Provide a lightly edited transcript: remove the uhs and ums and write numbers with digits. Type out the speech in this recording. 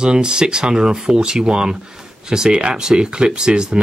641. You can see it absolutely eclipses the